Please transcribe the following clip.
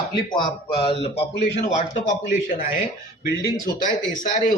आपली पॉप्युलेशन वाढतं पॉप्युलेशन आहे, बिल्डिंग्स होत आहेत, SRA.